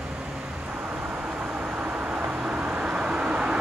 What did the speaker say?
(no speech)